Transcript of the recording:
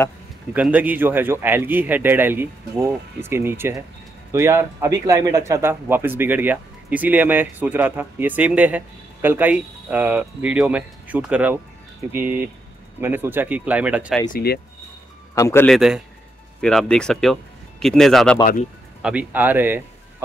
गंदगी जो है, जो एल्गी है, डेड एल्गी, वो इसके नीचे है। तो यार अभी क्लाइमेट अच्छा था, वापस बिगड़ गया, इसीलिए मैं सोच रहा था ये सेम डे है, कल का ही वीडियो मैं शूट कर रहा हूँ, क्योंकि मैंने सोचा कि क्लाइमेट अच्छा है इसीलिए हम कर लेते हैं। फिर आप देख सकते हो कितने ज़्यादा बादल अभी आ रहे हैं।